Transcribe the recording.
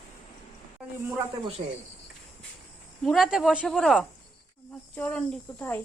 মুড়াতে বসে। মুড়াতে বসে পড়ো। আমার চরণটি কোথায়?